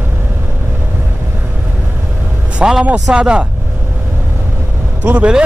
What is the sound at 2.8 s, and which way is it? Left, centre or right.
Speech, centre.